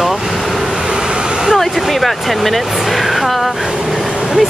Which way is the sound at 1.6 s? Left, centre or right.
Centre.